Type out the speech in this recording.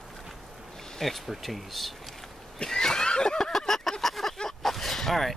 Expertise. All right.